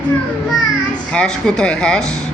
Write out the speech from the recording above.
হাঁস কোথায়? হাঁস?